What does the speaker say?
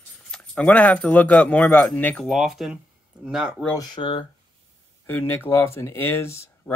I'm going to have to look up more about Nick Loftin. I'm not real sure who Nick Loftin is.